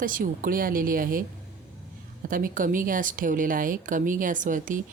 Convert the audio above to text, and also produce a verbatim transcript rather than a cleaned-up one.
तशी उकळी आलेली आहे. आता मी कमी गॅस ठेवलेला आहे. कमी गॅसवरती.